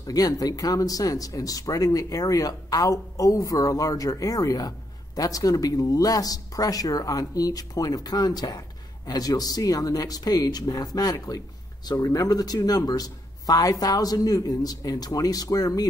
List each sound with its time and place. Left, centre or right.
0.0 s speech: left